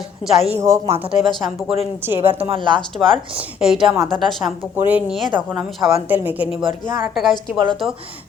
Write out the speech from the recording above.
যাই হোক, মাথাটা এবার শ্যাম্পু করে নিচ্ছি। এবার তোমার লাস্ট বার এইটা মাথাটা শ্যাম্পু করে নিয়ে তখন আমি সাবান তেল মেখে নিবো আর কি। আর একটা গাইস কী বলো তো,